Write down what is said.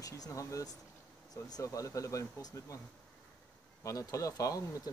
Schießen haben willst, solltest du auf alle Fälle bei dem Kurs mitmachen. War eine tolle Erfahrung mit dem.